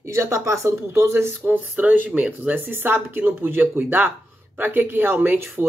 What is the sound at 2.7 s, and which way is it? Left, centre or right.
Speech, right.